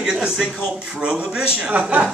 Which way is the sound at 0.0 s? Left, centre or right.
Centre.